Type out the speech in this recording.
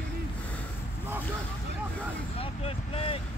Marcus, play.